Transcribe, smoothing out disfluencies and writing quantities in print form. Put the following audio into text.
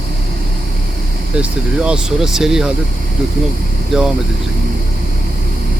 Test ediliyor. Az sonra seri halde döküme devam edilecek.